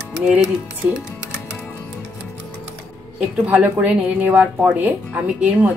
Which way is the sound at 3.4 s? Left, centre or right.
Right.